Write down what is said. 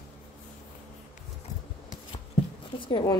Let's get one.